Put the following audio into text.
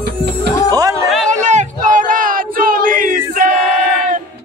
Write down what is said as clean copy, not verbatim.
অলেখ তৰা জ্বলিছে।